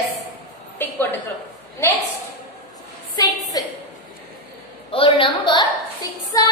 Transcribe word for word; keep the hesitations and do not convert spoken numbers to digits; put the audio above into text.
Tick போட்டுக்கிறோம். Next six. ஒரு number சிக்ஸா.